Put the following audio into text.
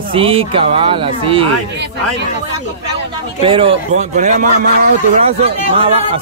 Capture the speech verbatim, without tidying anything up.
Sí, cabal, así. Pero pon, ponela más, más abajo tu brazo, más abajo.